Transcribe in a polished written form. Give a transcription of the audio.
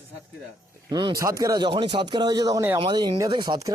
সাতক্ষীরা, যখনই সাতক্ষীরা হয়েছে তখন আমাদের ইন্ডিয়া থেকে সাতক্ষীরা।